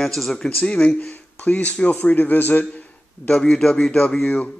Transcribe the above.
Chances of conceiving, please feel free to visit www.